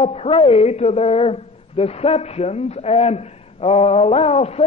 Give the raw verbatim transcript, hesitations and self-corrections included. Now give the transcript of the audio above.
Prey to their deceptions and uh, allow